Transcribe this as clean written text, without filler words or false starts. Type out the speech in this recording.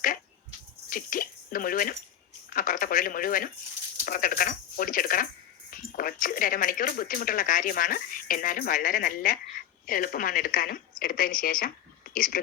ചുറ്റി ഇത് മുഴുവനും ആ കറുത്ത കുഴൽ മുഴുവനും പുറത്തെടുക്കണം, ഒടിച്ചെടുക്കണം. കുറച്ച് ഒരു അരമണിക്കൂർ ബുദ്ധിമുട്ടുള്ള കാര്യമാണ്, എന്നാലും വളരെ നല്ല എളുപ്പമാണ് എടുക്കാനും. എടുത്തതിന് ശേഷം ഈ സ്പ്രിംഗ്.